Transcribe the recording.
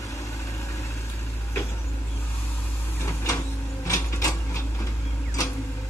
(no speech)